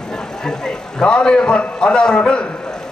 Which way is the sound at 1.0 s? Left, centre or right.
Left.